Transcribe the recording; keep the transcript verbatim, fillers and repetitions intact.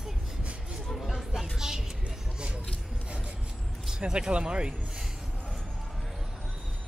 Smells like calamari.